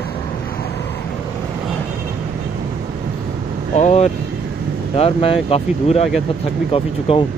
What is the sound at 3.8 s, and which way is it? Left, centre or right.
Speech, left.